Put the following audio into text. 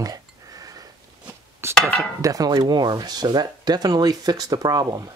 It's definitely warm, so that definitely fixed the problem.